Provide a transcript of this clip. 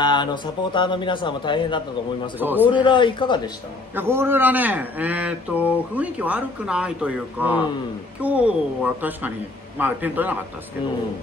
サポーターの皆さんも大変だったと思いますが、ゴール裏いかがでした？いや、ゴール裏ね、雰囲気悪くないというか、今日は確かに、まあ、点取れなかったですけど、